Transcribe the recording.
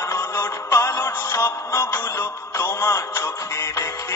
ওলট পালট স্বপ্নগুলো তোমার চোখে রেখে।